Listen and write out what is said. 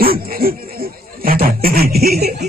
Eta.